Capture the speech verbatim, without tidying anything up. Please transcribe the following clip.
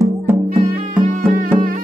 (no speech)